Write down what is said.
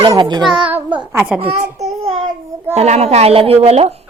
ভাত দিয়ে দেবো। আচ্ছা দিচ্ছি। তাহলে আমাকে I love you বলো।